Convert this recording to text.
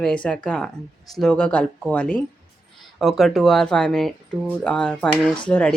వేసాక స్లోగా కలుపుకోవాలి. ఒక 2 are 5 మినిట్స్లో రెడీ.